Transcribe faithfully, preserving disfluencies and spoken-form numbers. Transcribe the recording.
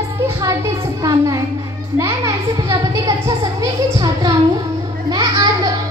की हार्दिक शुभकामनाएं। मैं नैन्सी प्रजापति कक्षा सातवीं की छात्रा हूँ। मैं आज।